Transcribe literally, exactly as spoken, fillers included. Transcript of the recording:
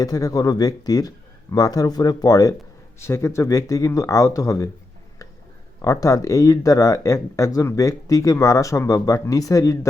থাকা কোনো ব্যক্তির মাথার উপরে পড়ে, সেক্ষেত্রে ব্যক্তি কিন্তু আহত হবে। অর্থাৎ এই ইট দ্বারা এক একজন ব্যক্তিকে মারা সম্ভব, বাট নিচের ইট।